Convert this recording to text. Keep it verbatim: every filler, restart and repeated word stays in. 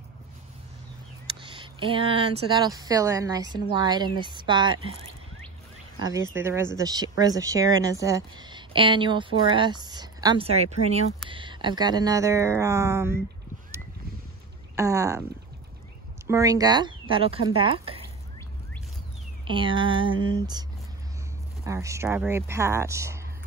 And so that'll fill in nice and wide in this spot. Obviously the Rose of the Sh- Rose of Sharon is a annual for us. I'm sorry, perennial. I've got another um, um, moringa that'll come back. And our strawberry patch.